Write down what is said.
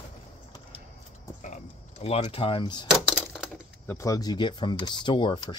A lot of times the plugs you get from the store for